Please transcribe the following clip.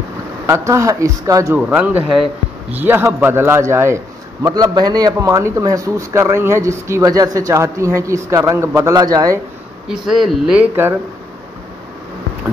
अतः इसका जो रंग है यह बदला जाए। मतलब बहनें अपमानित महसूस कर रही हैं, जिसकी वजह से चाहती हैं कि इसका रंग बदला जाए। इसे लेकर।